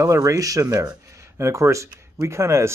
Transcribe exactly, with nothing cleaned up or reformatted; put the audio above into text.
Acceleration there. And of course, we kind of